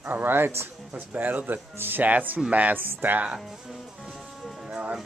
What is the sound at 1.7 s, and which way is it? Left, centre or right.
Speech, right.